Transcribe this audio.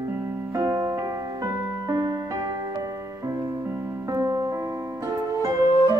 (no speech)